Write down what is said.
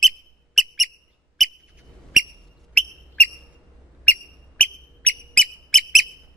(no speech)